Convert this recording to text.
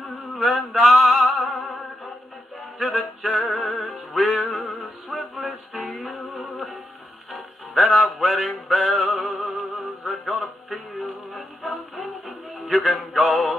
And I to the church will swiftly steal. Then our wedding bells are gonna peal. You can go.